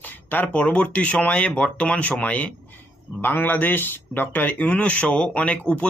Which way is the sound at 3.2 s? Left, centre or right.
Left.